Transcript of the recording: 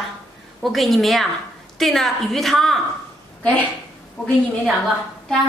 我给你们啊炖那鱼汤，给，我给你们两个端。